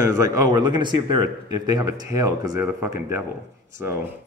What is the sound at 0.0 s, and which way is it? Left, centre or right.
Speech, centre.